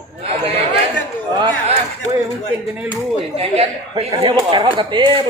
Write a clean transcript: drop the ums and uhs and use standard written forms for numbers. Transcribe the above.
เว้ย มึงเก่งจังได๋รู้ เฮ้ย เดี๋ยวบอกแกเขากะเตะ